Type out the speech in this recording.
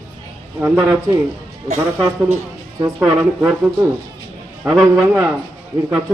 అందరు వచ్చి దరఖాస్తులు చేసుకోవాలని కోరుకుంటూ, అదేవిధంగా వీడికి వచ్చి.